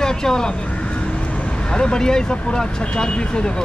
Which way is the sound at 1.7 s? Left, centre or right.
Centre.